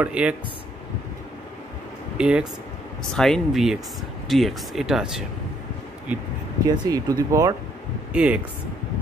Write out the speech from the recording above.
X x sine bx dx এটা আছে। কি আছে? E to the power x.